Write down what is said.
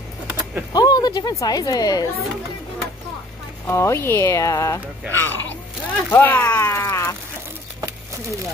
Oh, all the different sizes. Oh, yeah. Okay. Ah.